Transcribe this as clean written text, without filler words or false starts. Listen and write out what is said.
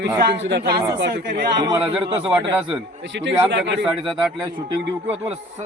तुम्हाला जर तसं वाटत असेल, तुम्ही आमच्याकडे 7:30-8ला शूटिंग देऊ किंवा तुम्हाला.